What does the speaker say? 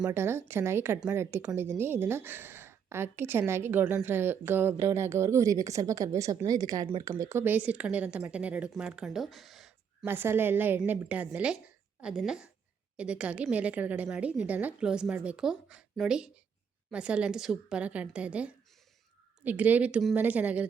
ಟೊಮೊಟೊನ ಚೆನ್ನಾಗಿ ಕಟ್ ಮಾಡಿ ಎತ್ತಿಕೊಂಡಿದ್ದೀನಿ. ಇದನ್ನು ಹಾಕಿ ಚೆನ್ನಾಗಿ golden fry brown ಆಗೋವರೆಗೂ ಹುರಿಬೇಕು. ಸ್ವಲ್ಪ ಕರಿಬೇವು ಸೊಪ್ಪನ್ನ ಇದಕ್ಕೆ ಆ್ಯಡ್ ಮಾಡ್ಕೊಬೇಕು. ಬೇಯಿಸಿಟ್ಕೊಂಡಿರೋಂಥ ಮಟನ್ ಎರಡಕ್ಕೆ ಮಾಡ್ಕೊಂಡು ಮಸಾಲೆ ಎಲ್ಲ ಎಣ್ಣೆ ಬಿಟ್ಟಾದಮೇಲೆ ಅದನ್ನು ಇದಕ್ಕಾಗಿ ಮೇಲೆ ಕೆಳಗಡೆ ಮಾಡಿ ಲಿಡ್ಡನ್ನು ಕ್ಲೋಸ್ ಮಾಡಬೇಕು. ನೋಡಿ, ಮಸಾಲೆ ಅಂತೂ ಸೂಪರಾಗಿ ಕಾಣ್ತಾಯಿದೆ. ಈ ಗ್ರೇವಿ ತುಂಬಾ ಚೆನ್ನಾಗಿರುತ್ತೆ.